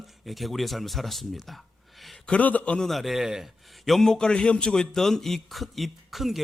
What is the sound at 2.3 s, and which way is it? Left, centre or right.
Speech, left.